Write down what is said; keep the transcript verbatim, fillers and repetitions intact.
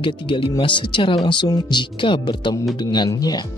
tiga tiga lima secara langsung jika bertemu dengannya.